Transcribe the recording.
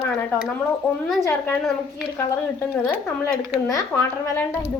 കേട്ടോ. നമ്മൾ ഒന്നും ചേർക്കാണ്ട് നമുക്ക് ഈ ഒരു കളർ കിട്ടുന്നത് നമ്മളെടുക്കുന്ന വാട്ടർമെലന്റെ ഇത്.